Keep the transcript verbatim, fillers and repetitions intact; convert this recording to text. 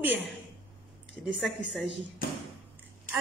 Bien, c'est de ça qu'il s'agit.